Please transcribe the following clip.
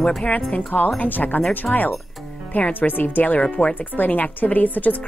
Where parents can call and check on their child. Parents receive daily reports explaining activities such as